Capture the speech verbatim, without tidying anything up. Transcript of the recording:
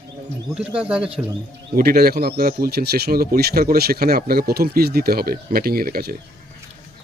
গুটির কাজ আগে ছিল না। গুটিটা যখন আপনারা তুলছেন, সে সময় তো পরিষ্কার করে সেখানে আপনাকে প্রথম পিচ দিতে হবে ম্যাটিংয়ের কাছে।